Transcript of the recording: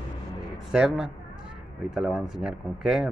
externa. Ahorita le voy a enseñar con qué.